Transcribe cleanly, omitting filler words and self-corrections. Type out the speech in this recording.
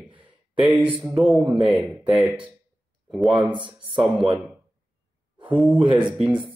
There is no man that wants someone who has been